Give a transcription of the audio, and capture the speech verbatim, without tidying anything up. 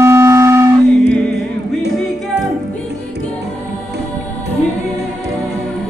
Here we begin. We begin. Here.